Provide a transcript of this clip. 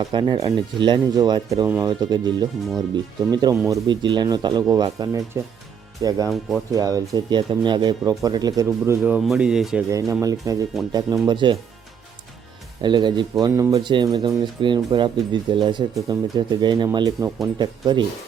વાંકાનેર અને જિલ્લાની જો વાત કરવામાં આવે તો કે જિલ્લો મોરબી. તો મિત્રો, મોરબી જિલ્લાનો તાલુકો વાંકાનેર છે, ત્યાં ગામ કોઠી આવેલ છે. ત્યાં તમને આ ગાય પ્રોપર એટલે કે રૂબરૂ જોવા મળી જશે. ગાયના માલિકના જે કોન્ટેક્ટ નંબર છે, એટલે કે જે ફોન નંબર છે, એ મેં તમને સ્ક્રીન ઉપર આપી દીધેલા છે. તો તમે ત્યાંથી ગાયના માલિકનો કોન્ટેક્ટ કરી.